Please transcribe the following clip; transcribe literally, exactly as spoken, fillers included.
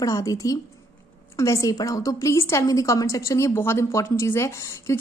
पढ़ाती थी वैसे ही पढ़ाऊँ। तो please tell me the comment section, ये बहुत इंपॉर्टेंट चीज़ है क्योंकि।